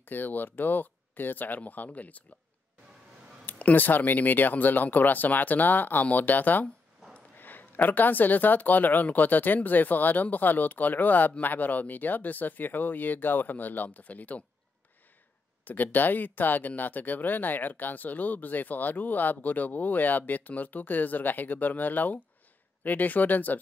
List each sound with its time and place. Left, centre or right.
0.0 s speech: left
3.5 s speech: left
15.6 s speech: left